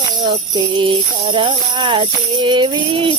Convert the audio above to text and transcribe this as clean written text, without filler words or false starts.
ભક્તિ કરવા જેવી.